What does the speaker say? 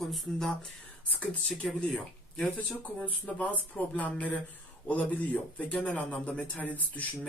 Konusunda sıkıntı çekebiliyor. Yaratıcılık konusunda bazı problemleri olabiliyor ve genel anlamda materyalist düşünme.